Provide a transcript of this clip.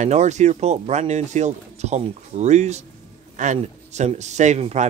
Minority Report, brand new and sealed, Tom Cruise, and some Saving Private.